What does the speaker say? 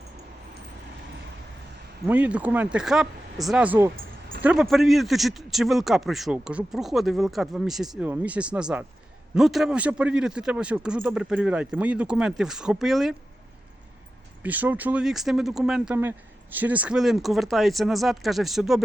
Мої документи хап, зразу треба перевірити, чи ВЛК пройшов. Кажу, проходив ВЛК 2 місяці, о, місяць назад. Ну, треба все перевірити, треба все. Кажу, добре, перевіряйте. Мої документи схопили. Пішов чоловік з тими документами, через хвилинку вертається назад, каже, все добре.